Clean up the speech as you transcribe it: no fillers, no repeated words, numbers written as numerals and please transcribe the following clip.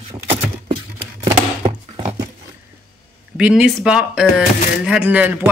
بالنسبة لهاد.